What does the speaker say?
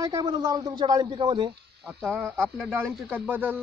काय काय बदल झाला तुमच्या डाळिंब पिकामध्ये? आता आपल्या डाळिंब पिकात बदल.